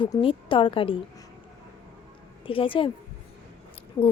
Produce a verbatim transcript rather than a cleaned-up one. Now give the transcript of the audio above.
ঘুগনির তরকারি, ঠিক আছে?